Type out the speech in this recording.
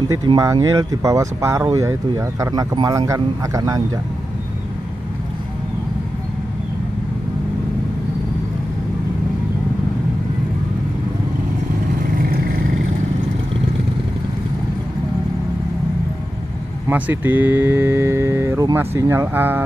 Nanti di Mangil di bawah separuh ya itu ya, karena ke Malang kan agak nanjak. Masih di rumah sinyal A